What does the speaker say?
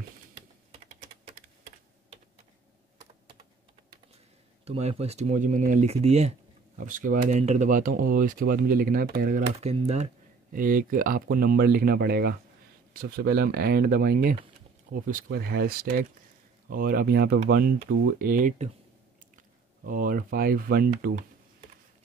तो my first emoji मैंने यहाँ लिख दी है। अब उसके बाद एंटर दबाता हूँ और इसके बाद मुझे लिखना है पैराग्राफ के अंदर एक आपको नंबर लिखना पड़ेगा। सबसे पहले हम एंड दबाएंगे और फिर उसके बाद हैश टैग और अब यहाँ पे 128 और 512।